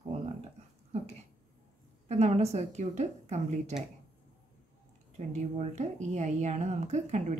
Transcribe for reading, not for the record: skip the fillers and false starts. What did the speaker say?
പോകുന്നുണ്ട്. ഓക്കെ, അപ്പം നമ്മുടെ സർക്യൂട്ട് കംപ്ലീറ്റ് ആയി. 20 വോൾട്ട് ഈ ഐ ആണ് നമുക്ക് കണ്ടുപിടിക്കുന്നത്.